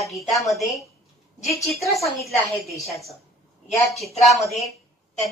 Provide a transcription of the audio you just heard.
गीतामध्ये जे चित्र सांगितलं आहे देशाचं, या चित्रामध्ये.